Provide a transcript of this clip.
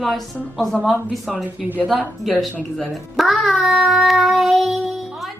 Varsın. O zaman bir sonraki videoda görüşmek üzere. Bye.